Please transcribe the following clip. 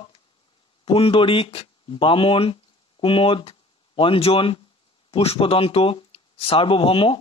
Pundarik, Baman, Kumud, Anjan, Pushpadanta, Sarvabhauma.